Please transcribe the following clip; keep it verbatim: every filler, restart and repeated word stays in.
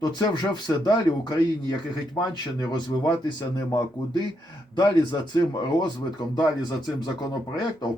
То це вже все далі Україні, як і Гетьманщини, розвиватися нема куди. Далі за цим розвитком, далі за цим законопроектом.